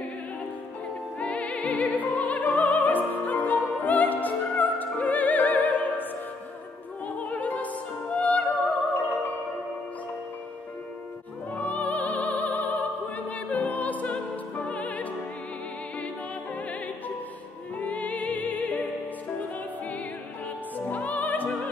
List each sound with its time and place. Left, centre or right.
1.2 s music: left
7.2 s music: left
11.5 s music: left
16.5 s opera: left
17.7 s music: left
20.7 s music: left